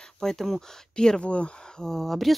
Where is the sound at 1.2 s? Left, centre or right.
Left.